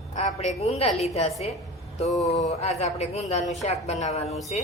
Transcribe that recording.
આપણે ગુંદા લીધા છે, તો આજ આપણે ગુંદાનું શાક બનાવવાનું છે.